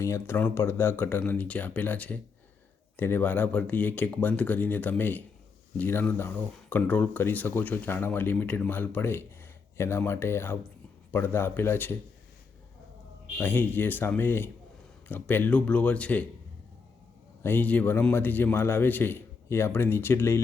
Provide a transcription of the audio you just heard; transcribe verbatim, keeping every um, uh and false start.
અહીંયા ત્રણ પડદા કટરના નીચે આપેલા છે. તેને વારાફરતી એક એક બંધ કરીને તમે જીરાનો દાણો કંટ્રોલ કરી શકો છો. ચાણામાં લિમિટેડ માલ પડે એના માટે આ પડદા આપેલા છે. અહીં જે સામે પહેલું બ્લોવર છે, અહીં જે વરમમાંથી જે માલ આવે છે એ આપણે નીચે જ લઈ.